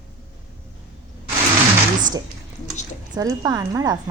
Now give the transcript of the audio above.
ಇಷ್ಟೇ. ಇಷ್ಟೇ. ಸ್ವಲ್ಪ ಆನ್ ಮಾಡಿ ಆಫ್.